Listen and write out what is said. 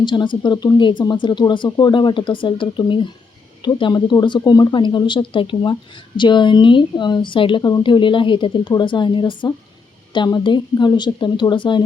छान असं परतून घ्यायचं. मग जर थोडासा कोरडा वाटत असेल तर तुम्ही त्यामध्ये थोडंसं कोमट पाणी घालू शकता किंवा जे अळणी साईडला काढून ठेवलेलं आहे त्यातील थोडासा अळणी रस्सा त्यामध्ये घालू शकता. मी थोडासा अळणी.